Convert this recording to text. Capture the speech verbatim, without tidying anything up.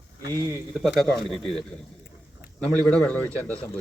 ഈ ഇത് പക്ക കോൺക്രീറ്റ് ചെയ്തേക്കുന്നു. നമ്മളിവിടെ വെള്ളം ഒഴിച്ചാൽ എന്താ സംഭവിക്കുക?